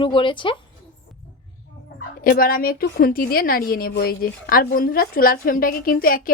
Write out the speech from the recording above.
করেছে। এবার আমি একটু খুন্তি দিয়ে নাড়িয়ে নেব এই যে। আর বন্ধুরা, চুলার ফ্লেমটাকে কিন্তু একে